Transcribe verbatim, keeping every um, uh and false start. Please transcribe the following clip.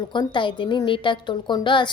ತೊಳ್ಕೊತಾ ಇದ್ದೀನಿ. ನೀಟಾಗಿ ತೊಳ್ಕೊಂಡು.